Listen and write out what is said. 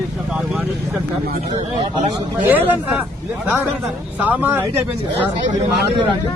లేదన్నా సార్, సామాన్.